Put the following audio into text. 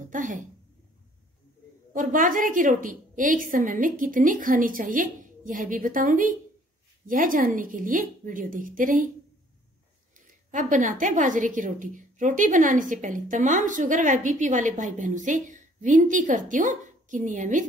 होता है। और बाजरे की रोटी एक समय में कितनी खानी चाहिए यह भी बताऊंगी। यह जानने के लिए वीडियो देखते रहें। अब बनाते हैं बाजरे की रोटी। रोटी बनाने से पहले तमाम शुगर व बीपी वाले भाई बहनों से विनती करती हूँ कि नियमित।